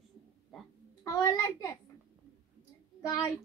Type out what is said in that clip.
Oh, I like this. Guys.